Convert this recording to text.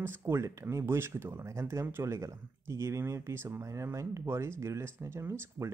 Scolded, আমি বহিষ্কৃত হলাম, এখান থেকে আমি চলে গেলাম। He gave him a piece of minor mind for his garrulous nature means scolded.